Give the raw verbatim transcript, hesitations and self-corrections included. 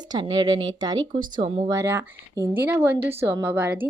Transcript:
ಹನ್ನೆರಡನೇ ತಾರೀಕು ಸೋಮವಾರ. ಇಂದಿನ ಒಂದು ಸೋಮವಾರದಿಂದ.